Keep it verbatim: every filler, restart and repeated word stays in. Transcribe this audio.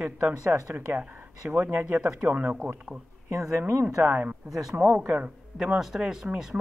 Тамся striuke сегодня одета в темную куртку. In the meantime, the smoker demonstrates me.